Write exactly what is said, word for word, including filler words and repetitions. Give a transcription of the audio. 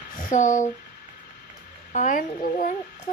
So I'm the one.